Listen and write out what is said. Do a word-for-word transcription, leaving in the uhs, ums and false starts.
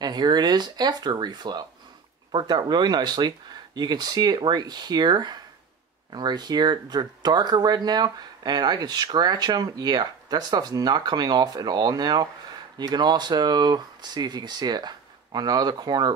And here it is after Reflo. Worked out really nicely. You can see it right here and right here. They're darker red now, and I can scratch them. Yeah, that stuff's not coming off at all now. You can also see if you can see it on the other corner.